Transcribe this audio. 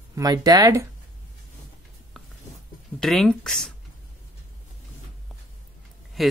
My dad drinks his